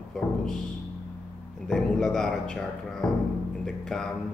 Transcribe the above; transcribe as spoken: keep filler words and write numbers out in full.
Focus in the Muladhara chakra, in the calm.